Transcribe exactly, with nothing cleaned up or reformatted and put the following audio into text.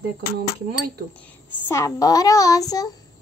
Econômica muito saborosa.